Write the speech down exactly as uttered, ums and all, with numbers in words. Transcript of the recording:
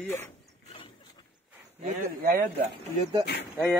ఎద్ద. ఎద్ద.